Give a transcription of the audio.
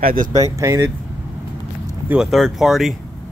Had this bank painted through a third party.